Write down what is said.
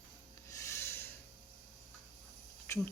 좀.